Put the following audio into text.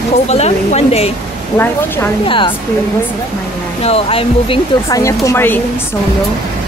Kovalam one day. Life-challenging experience of my life. No, I'm moving to Kanyakumari. Traveling solo.